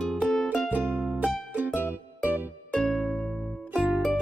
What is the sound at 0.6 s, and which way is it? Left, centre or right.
Music, right.